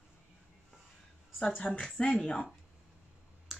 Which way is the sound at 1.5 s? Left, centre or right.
Left.